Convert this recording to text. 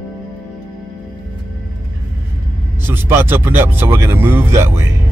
Some spots opened up, so we're gonna move that way.